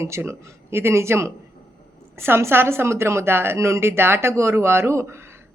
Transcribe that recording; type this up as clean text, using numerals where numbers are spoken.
ఇది నిజము. సంసార సముద్రము నుండి దాటగోరు వారు.